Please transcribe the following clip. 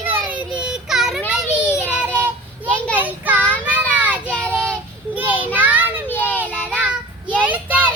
வருது கரும வீரரே, எங்கள் காமராஜரே, இங்கே நானும் ஏழதான். எழுத்தர்.